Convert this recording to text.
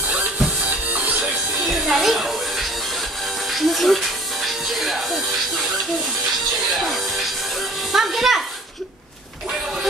Ready? Mom, get up!